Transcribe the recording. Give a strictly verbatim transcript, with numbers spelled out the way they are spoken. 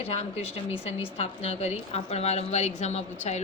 રામકૃષ્ણ મિશનની સ્થાપના કરી. આ પણ વારંવાર એક્ઝામમાં પૂછાયેલો.